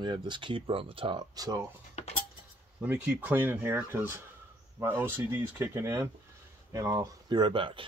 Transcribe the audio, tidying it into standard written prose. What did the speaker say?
We have this keeper on the top. So let me keep cleaning here because my OCD is kicking in, and I'll be right back.